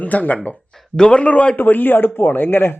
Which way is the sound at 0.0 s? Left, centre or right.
Left.